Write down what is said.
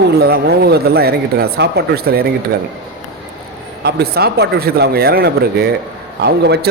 உணவகத்தெல்லாம் இறங்கிட்டு இருக்காங்க, சாப்பாட்டு விஷயத்தில் இறங்கிட்டு இருக்காங்க. அப்படி சாப்பாட்டு விஷயத்தில் அவங்க இறங்கின பிறகு அவங்க வச்ச.